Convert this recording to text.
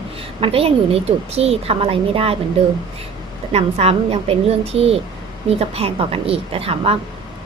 มันก็ยังอยู่ในจุดที่ทำอะไรไม่ได้เหมือนเดิม หนำซ้ำยังเป็นเรื่องที่มีกำแพงต่อกันอีก แต่ถามว่า